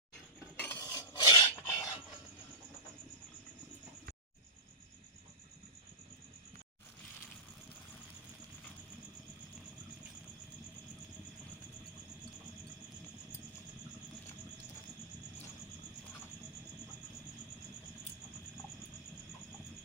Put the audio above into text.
(no speech)